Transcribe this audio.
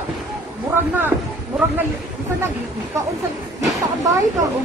Murag na, unsa na, gikaon sa ang bahay ba?